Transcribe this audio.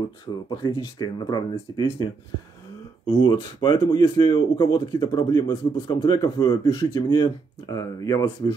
Вот, патриотической направленности песни. Вот, поэтому, если у кого-то какие-то проблемы с выпуском треков, пишите мне, я вас свяжу.